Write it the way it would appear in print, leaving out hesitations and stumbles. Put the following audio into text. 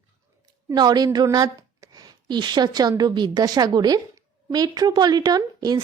নরেন্দ্রনাথ ঈশ্বরচন্দ্র বিদ্যাসাগরের মেট্রোপলিটন।